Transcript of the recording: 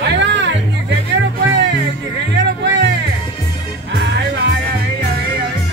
Ahí va, el quinceañero puede, el quinceañero puede. Ahí va, ya ve, ya ve, ya ve.